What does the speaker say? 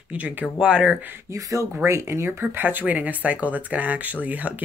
you drink your water, you feel great, and you're perpetuating a cycle that's going to actually help.